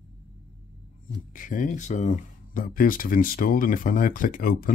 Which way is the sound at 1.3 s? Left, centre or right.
Left.